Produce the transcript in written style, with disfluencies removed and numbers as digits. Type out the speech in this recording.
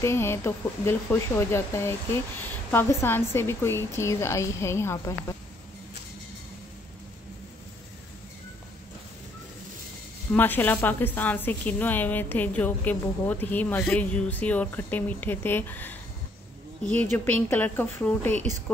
हैं तो दिल खुश हो जाता है कि पाकिस्तान से भी कोई चीज़ आई है यहाँ पर। माशाल्लाह पाकिस्तान से किन्नू आए हुए थे जो कि बहुत ही मज़े जूसी और खट्टे मीठे थे। ये जो पिंक कलर का फ्रूट है इसको।